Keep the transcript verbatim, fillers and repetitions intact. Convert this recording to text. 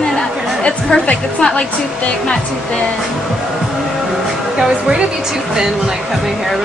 It's perfect. It's not like too thick, not too thin. I was worried it'd be too thin when I cut my hair.